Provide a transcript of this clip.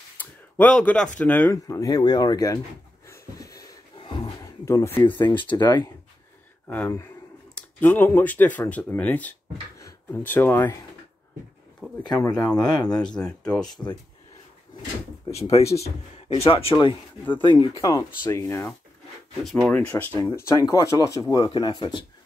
Well, good afternoon, and here we are again. Done a few things today. Doesn't look much different at the minute until I put the camera down there, and there's the doors for the bits and pieces. It's actually the thing you can't see now that's more interesting, that's taken quite a lot of work and effort.